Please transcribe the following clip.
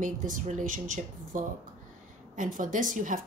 Make this relationship work. And for this, you have